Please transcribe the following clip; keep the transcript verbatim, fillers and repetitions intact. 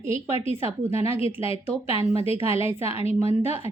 एक वाटी साबुदाणा घेतला आहे, तो पॅनमध्ये घालायचा आणि मंद.